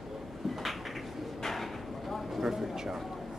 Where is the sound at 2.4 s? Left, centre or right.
Centre.